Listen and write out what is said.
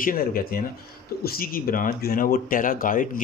Nerve कहते हैं ना, तो उसी की ब्रांच जो है ना वो टेरागाइड।